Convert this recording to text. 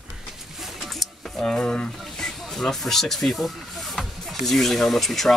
Enough for 6 people. This is usually how much we try.